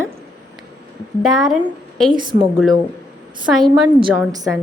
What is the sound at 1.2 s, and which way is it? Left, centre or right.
Speech, centre.